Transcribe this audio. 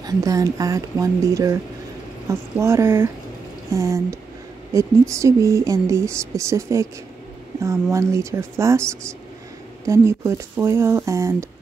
And then add 1 liter of water, and it needs to be in these specific 1 liter flasks. Then you put foil and